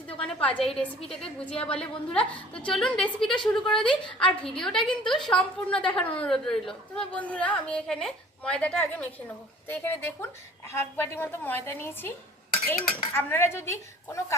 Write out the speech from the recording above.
দোকানে পাওয়া যায়। এই রেসিপিটাকে গুজিয়া বলে বন্ধুরা। তো চলুন রেসিপিটা শুরু করে দিই, আর ভিডিওটা কিন্তু সম্পূর্ণ দেখার অনুরোধ রইল। তো বন্ধুরা, আমি এখানে ময়দাটা আগে মেখে নেবো। তো এখানে দেখুন হাফ বাটি মতো ময়দা নিয়েছি। এই আপনারা যদি কোনো